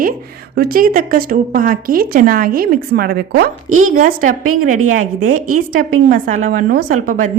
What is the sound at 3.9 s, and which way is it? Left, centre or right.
Speech, right.